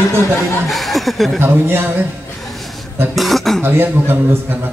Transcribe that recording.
Itu tadi mah karunya kan. Tapi kalian bukan lulus karena.